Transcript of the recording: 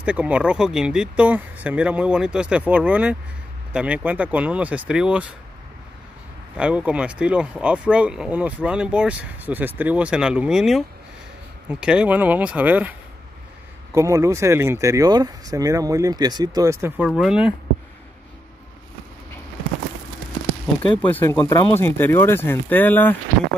Este como rojo guindito, se mira muy bonito este 4Runner. También cuenta con unos estribos, algo como estilo off-road, unos running boards, sus estribos en aluminio. Ok, bueno, vamos a ver cómo luce el interior. Se mira muy limpiecito este 4Runner. Ok, pues encontramos interiores en tela.